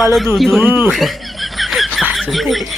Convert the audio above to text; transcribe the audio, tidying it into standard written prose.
वालो दूधू।